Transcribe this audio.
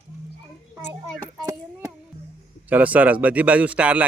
ચલો, સરસ. બધી બાજુ સ્ટાર.